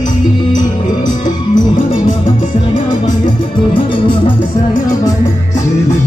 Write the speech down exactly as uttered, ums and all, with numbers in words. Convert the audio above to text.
Nuhan nuhan saya maya, nuhan nuhan saya maya.